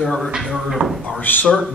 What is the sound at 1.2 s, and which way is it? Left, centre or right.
Speech, left.